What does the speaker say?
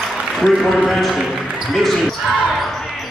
Three-point basket, Mason.